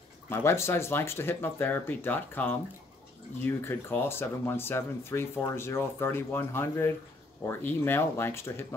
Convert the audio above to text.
My website is lancasterhypnotherapy.com. You could call 717-340-3100 or email